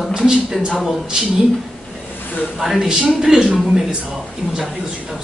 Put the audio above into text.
증식된 자본 신이 그 말을 대신 들려주는 문맥에서 이 문장을 읽을 수 있다고.